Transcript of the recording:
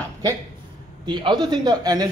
Okay. The other thing that, and then